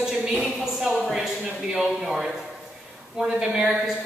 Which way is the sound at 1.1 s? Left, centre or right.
Centre.